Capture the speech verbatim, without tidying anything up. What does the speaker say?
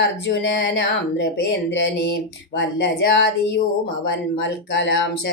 അർജുനനാം നൃപേന്ദ്രനെ വല്ല ജാതിയും അവൻ മൽക്കലാംശ.